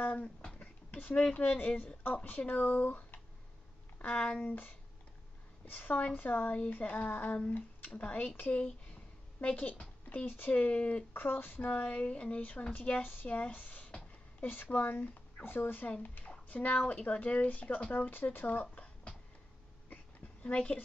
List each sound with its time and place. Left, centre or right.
0.0 s speech: left
0.6 s a sound: left
1.2 s speech: left
4.0 s speech: left
4.4 s speech: left
8.9 s a sound: left
10.0 s speech: left
11.1 s speech: left
18.1 s speech: left
20.4 s speech: left